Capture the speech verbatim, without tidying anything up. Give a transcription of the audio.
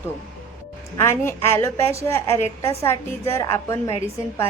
आणि ॲलोपॅशिया ॲरेक्टासाठी जर आपण मेडिसिन.